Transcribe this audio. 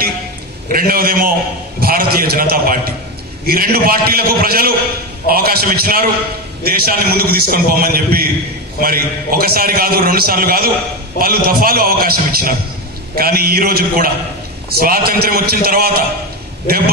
రెండవదేమో Bharatiya Janata party. ఈ రెండు పార్టీలకు ప్రజలు అవకాశం ఇచ్చినారు, దేశాన్ని ముందుకు తీసుకొని పోమని చెప్పి. మరి ఒకసారి కాదు, రెండు సార్లు కాదు, పలు దఫాలు అవకాశం ఇచ్చినారు. కానీ ఈ రోజు కూడా స్వాతంత్ర్యం వచ్చిన తర్వాత 70